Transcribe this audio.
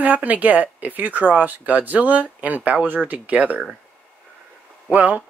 You happen to get if you cross Godzilla and Bowser together? Well,